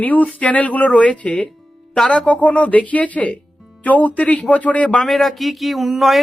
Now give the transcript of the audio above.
News চ্যানেলগুলো রয়েছে তারা কখনো দেখিয়েছে 34 বছরে বামেরা কি কি উন্নয়ন?